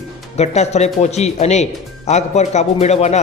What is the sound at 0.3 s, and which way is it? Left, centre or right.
A man's voice, left.